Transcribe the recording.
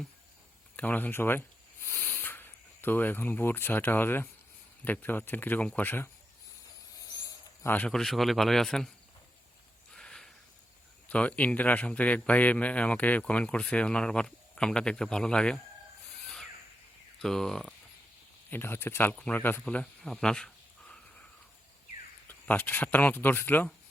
কেমন আছেন সবাই? তো এখন ভোর 6টা বাজে, দেখতে পাচ্ছেন কীরকম কুয়াশা। আশা করি সকলে ভালোই আছেন। তো ইন্ডিয়ার আসাম থেকে এক ভাই আমাকে কমেন্ট করছে, ওনার আবার গ্রামটা দেখতে ভালো লাগে। তো এটা হচ্ছে চাল কুমড়ার গাছ বলে, আপনার 5টা 7টার মতো ধরছিল।